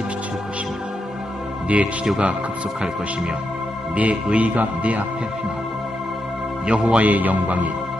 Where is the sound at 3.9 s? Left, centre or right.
Right.